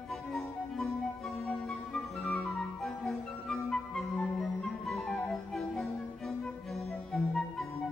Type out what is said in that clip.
(no speech)